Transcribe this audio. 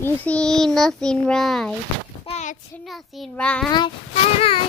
You see nothing right. That's nothing right. And I